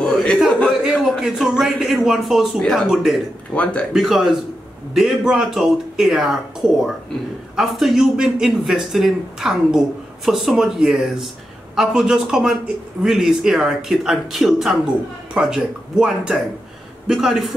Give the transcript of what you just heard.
Tango ain't working. So right there in one fall swoop, Tango dead. One time. Because they brought out ARCore. After you've been invested in Tango for so much years, Apple just come and release ARKit and kill Tango project one time. Because the